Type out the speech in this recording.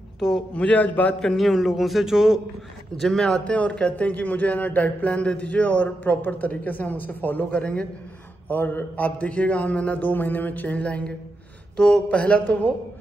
तो मुझे आज बात करनी है उन लोगों से जो जिम में आते हैं और कहते हैं कि मुझे है ना डाइट प्लान दे दीजिए और प्रॉपर तरीके से हम उसे फॉलो करेंगे और आप देखिएगा हम है ना 2 महीने में चेंज लाएंगे। तो पहला तो वो।